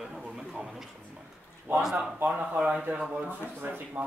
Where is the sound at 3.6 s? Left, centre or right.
Right.